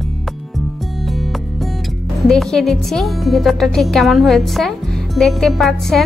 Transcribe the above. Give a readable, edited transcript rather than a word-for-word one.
দেখিয়ে দিচ্ছি ভিতরটা ঠিক কেমন হয়েছে। দেখতে পাচ্ছেন।